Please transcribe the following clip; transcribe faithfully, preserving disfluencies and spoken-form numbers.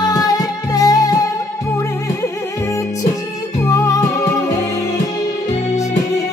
땐 뿌리치고.